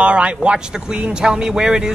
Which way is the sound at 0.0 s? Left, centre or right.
Right.